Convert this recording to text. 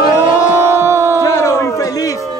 Claro, infeliz.